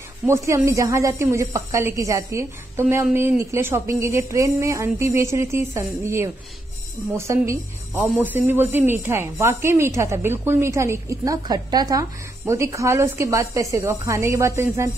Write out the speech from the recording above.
Mostly अम्मी जहाँ जाती है मुझे पक्का लेके जाती है। तो मैं अम्मी निकले शॉपिंग के लिए, ट्रेन में आंटी बेच रही थी ये मौसम्बी, और मौसम्बी बोलती मीठा है, वाकई मीठा था, बिल्कुल मीठा नहीं, इतना खट्टा था। बोलती खा लो उसके बाद पैसे दो, और खाने के बाद तो इंसान।